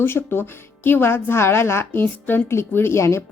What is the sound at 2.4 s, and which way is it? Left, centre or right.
Speech, left.